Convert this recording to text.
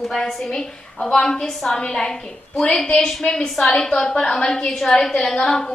मुबाहिसे में अवाम के सामने लाएंगे। पूरे देश में मिसाली तौर पर अमल किए जा रहे तेलंगाना।